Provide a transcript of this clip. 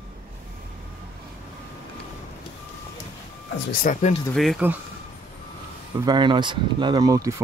As we step into the vehicle, a very nice leather multi.